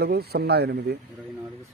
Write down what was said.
08. 24.